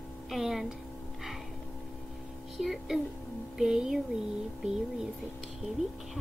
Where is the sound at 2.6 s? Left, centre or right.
Centre.